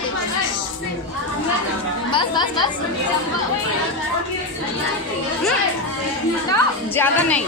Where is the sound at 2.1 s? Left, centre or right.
Centre.